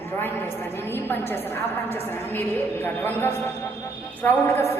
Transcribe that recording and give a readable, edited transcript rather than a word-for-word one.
Drawing చేస్తాను, నేను ఈ పని చేస్తాను, ఆ పని చేస్తాను అని మీరు గర్వంగా, ప్రౌడ్గా.